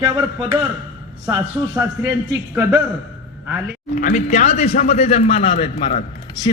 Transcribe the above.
डोक्यावर पदर, सासू सासऱ्यांची कदर आले. आम्ही त्या देशामध्ये जन्माला आलोय महाराज.